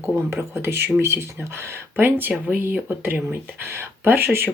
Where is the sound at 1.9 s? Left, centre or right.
Right.